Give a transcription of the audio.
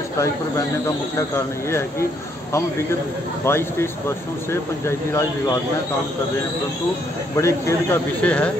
Strike पर बैठने का मुख्य कारण ये है कि हम विगत 22-23 वर्षों से पंचायती राज विभाग में काम कर रहे हैं, परंतु बड़े खेद का विषय है।